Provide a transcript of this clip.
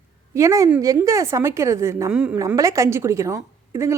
ஏன்னா எங்கே சமைக்கிறது, நம்மளே கஞ்சி குடிக்கிறோம், இதுங்களை.